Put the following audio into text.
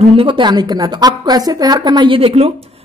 ढूंढने को तैयार नहीं करना है। तो आपको कैसे तैयार करना है ये देख लो।